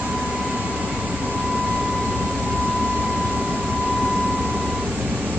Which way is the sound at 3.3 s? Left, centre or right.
Right.